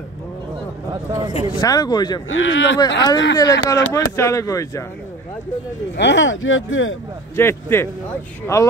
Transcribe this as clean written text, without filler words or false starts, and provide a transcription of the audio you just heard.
Səni qoyacağam. İmində bu əlində elə qara qoy, səni qoyacağam. Aha, getdi. Getdi. Allah.